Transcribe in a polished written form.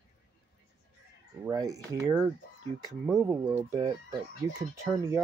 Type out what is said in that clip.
Right here, you can move a little bit, but you can turn the